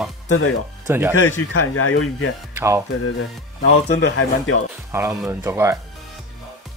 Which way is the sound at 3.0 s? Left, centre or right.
Left.